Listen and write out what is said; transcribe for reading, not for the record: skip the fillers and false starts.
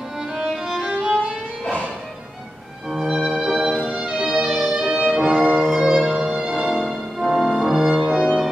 (no speech)